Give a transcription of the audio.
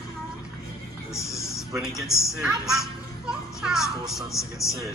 This is when it gets serious. It's when school starts to get serious.